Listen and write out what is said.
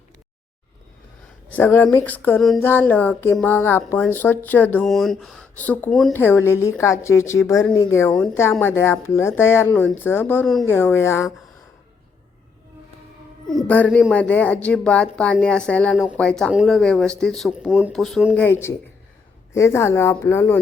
सगळं मिक्स करून झालं की मग आपण स्वच्छ धुवून सुकवून ठेवलेली काचेची बरणी घेऊन त्यामध्ये आपलं तयार लोणचं भरून घेऊया. भरणीमध्ये अजिबात पाणी असायला नको आहे, चांगलं व्यवस्थित सुकवून पुसून घ्यायची. हे झालं आपलं लोणचं.